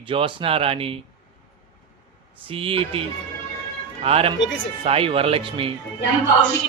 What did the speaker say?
Jyotsnarani, CET RM Sai Varalakshmi. M Kaushik.